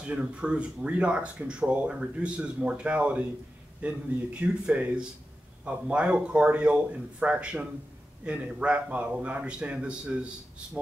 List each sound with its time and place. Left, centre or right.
0.0 s speech: centre